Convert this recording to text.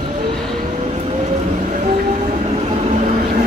(no speech)